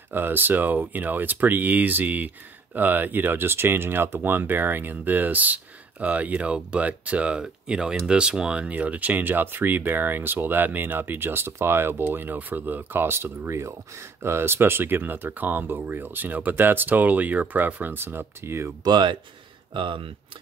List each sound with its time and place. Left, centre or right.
0.1 s speech: right; by 8.7 s centre
8.7 s speech: right
14.2 s speech: right
18.0 s speech: right